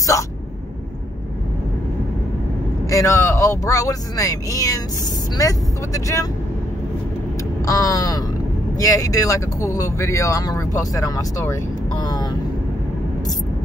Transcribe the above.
And oh bro, what is his name? Ian Smith with the gym. Yeah, he did like a cool little video. I'm gonna repost that on my story.